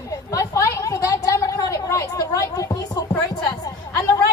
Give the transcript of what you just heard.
By fighting for their democratic rights, the right for peaceful protest, and the right